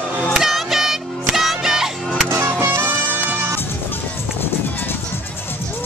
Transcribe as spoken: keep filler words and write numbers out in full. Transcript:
So good, so good.